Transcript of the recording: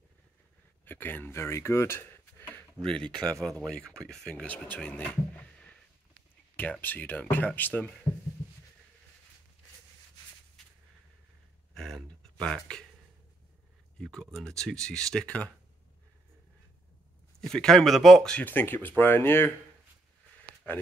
Again, very good. Really clever, the way you can put your fingers between the gaps so you don't catch them. And the back, you've got the Natuzzi sticker. If it came with a box, you'd think it was brand new. And